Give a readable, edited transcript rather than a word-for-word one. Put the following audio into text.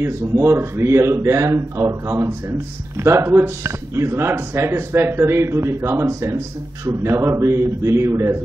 Is more real than our common sense. That which is not satisfactory to the common sense should never be believed as